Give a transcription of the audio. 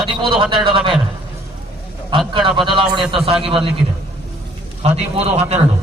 13-12ರ ಮೇಲೆ ಅಂಕಣ ಬದಲಾವಣೆಯತ್ತ ಸಾಗಿ ಬರ್ಲಿಕ್ಕಿದೆ. 13-12.